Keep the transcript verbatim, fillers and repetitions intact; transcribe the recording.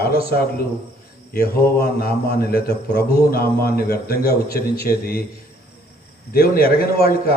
చాలాసార్లు యెహోవా నామాన్ని లేదా ప్రభువు నామాన్ని వ్యర్థంగా ఉచ్చరించేది దేవుని ఎరగని వాళ్ళు కాదు.